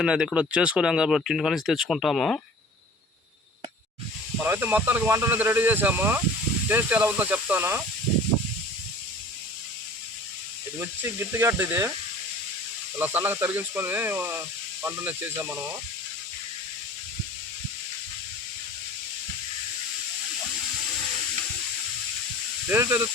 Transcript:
అనేది ఇక్కడ చేసుకోలేము కాబట్టి ఇంటికి నుంచి తెచ్చుకుంటాము. మనమైతే మొత్తానికి వంట అనేది రెడీ చేసాము. టేస్ట్ ఎలా ఉందో చెప్తాను. ఇది వచ్చి గిట్టుగడ్డ. ఇది ఇలా సన్నగా తరిగించుకొని వంట అనేది చేసాము మనము. టేస్ట్ అయితే.